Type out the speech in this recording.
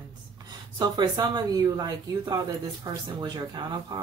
So for some of you, like, you thought that this person was your counterpart.